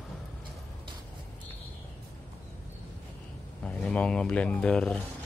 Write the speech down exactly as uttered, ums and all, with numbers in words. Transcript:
Nah, ini mau ngeblender.